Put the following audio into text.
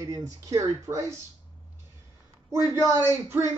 Canadiens, Carey Price. We've got a premium.